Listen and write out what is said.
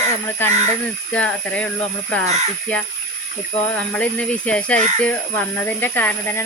നമ്മൾ കണ്ട് നിൽക്കുക, അത്രയേ ഉള്ളൂ. നമ്മൾ പ്രാർത്ഥിക്കുക. ഇപ്പോൾ നമ്മളിന്ന് വിശേഷമായിട്ട് വന്നതിന്റെ കാരണം തന്നെ.